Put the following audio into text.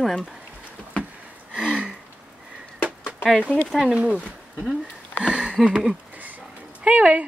All right, I think it's time to move. Anyway,